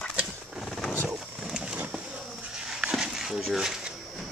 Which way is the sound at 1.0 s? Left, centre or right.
Centre.